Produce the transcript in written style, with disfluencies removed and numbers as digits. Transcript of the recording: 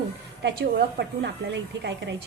त्याची ओळख पटवून आपल्याला इथे काय करायची?